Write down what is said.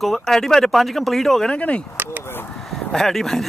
ایڈی بھائی دے پنج کمپلیٹ ہو گئے نیں کہ نہیں؟ ہو گئے۔ ایڈی بھائی۔